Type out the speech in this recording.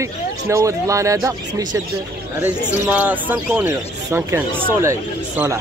شنو هو هاد ال plan هذا؟ سميت هذا يتسمى sun conure. Sun conure. ال soleil. ال soleil.